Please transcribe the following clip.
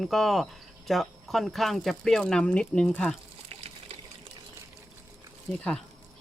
ก็จะค่อนข้างจะเปรี้ยวนำนิดนึงค่ะ นี่ค่ะ